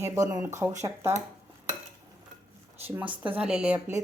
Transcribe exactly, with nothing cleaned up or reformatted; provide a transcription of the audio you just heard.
हे बनवून खाऊ शकता. असे मस्त झालेले आपले.